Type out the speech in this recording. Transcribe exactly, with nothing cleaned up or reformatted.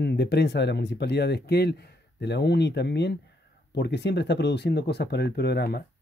De prensa de la Municipalidad de Esquel, de la U N I también, porque siempre está produciendo cosas para el programa.